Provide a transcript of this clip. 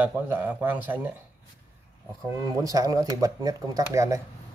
Có dạ quang xanh đấy. Không muốn sáng nữa thì bật nhất công tắc đèn đây.